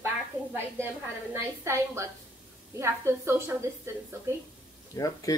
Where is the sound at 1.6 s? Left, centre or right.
Centre.